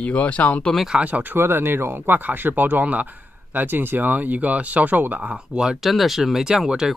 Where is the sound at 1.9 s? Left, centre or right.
Right.